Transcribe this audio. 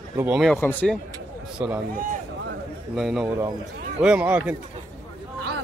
450. الصلاة على النبي. الله ينور يا عمده. وين معاك انت؟